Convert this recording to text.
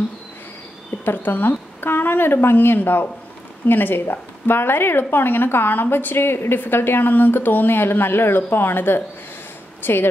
ഇപ്പുറത്തൊന്നും കാണാനൊരു ഭംഗിയുണ്ടാവും ഇങ്ങനെ ചെയ്താൽ. വളരെ എളുപ്പമാണ്. ഇങ്ങനെ കാണുമ്പോൾ ഇച്ചിരി ഡിഫിക്കൽട്ടി ആണെന്ന് നിങ്ങൾക്ക് തോന്നിയാലും നല്ല എളുപ്പമാണിത് ചെയ്തെടുക്കാൻ.